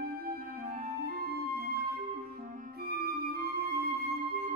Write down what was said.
(no speech)